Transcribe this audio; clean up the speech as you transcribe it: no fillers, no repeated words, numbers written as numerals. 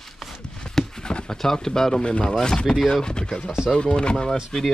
I talked about them in my last video because I sold one in my last video.